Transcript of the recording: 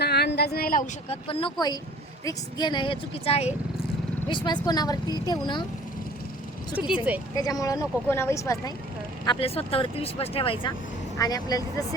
अंदाज नाही लावू शकत, पण नकोय रिस्क घेणं हे चुकीचं आहे. विश्वास कोणावरती ठेवणं चुकीचं आहे. त्याच्यामुळं नको, कोणावर विश्वास नाही, आपल्या स्वतःवरती विश्वास ठेवायचा आणि आपल्याला तिथं.